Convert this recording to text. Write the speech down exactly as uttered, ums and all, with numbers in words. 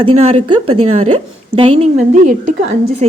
பதினாறுக்கு பதினாறு, டைனிங் வந்து எட்டுக்கு அஞ்சு.